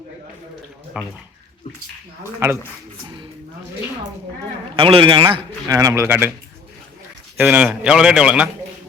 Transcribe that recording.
வாங்க. அடுத்து நம்மளுக்கு இருக்காங்கண்ணா. நம்மளுக்கு காட்டுங்க. எதுண்ணா, எவ்வளோ ரேட் எவ்வளோங்கண்ணா?